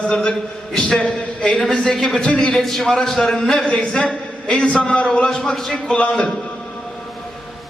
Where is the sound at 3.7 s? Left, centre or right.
Left.